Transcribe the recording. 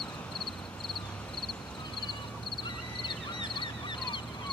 (no speech)